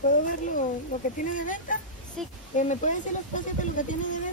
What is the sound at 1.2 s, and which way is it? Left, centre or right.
Speech, left.